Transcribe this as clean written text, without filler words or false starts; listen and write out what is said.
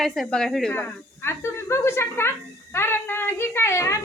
काय साहेब, बघा व्हिडिओ बघा. तुम्ही बघू शकता, कारण ही काय.